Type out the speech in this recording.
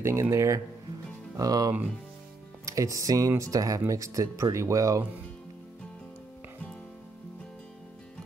In there. It seems to have mixed it pretty well.